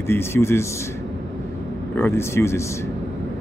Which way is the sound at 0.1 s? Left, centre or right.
Centre.